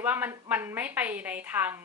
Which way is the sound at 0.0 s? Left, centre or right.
Centre.